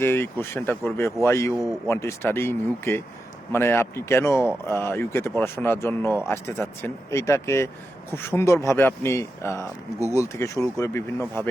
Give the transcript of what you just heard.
এই কোশ্চেনটা করবে, "Why you want to study in UK?" মানে আপনি কেন ইউকেতে পড়াশোনার জন্য আসতে চাচ্ছেন, এইটাকে খুব সুন্দরভাবে আপনি গুগল থেকে শুরু করে বিভিন্নভাবে।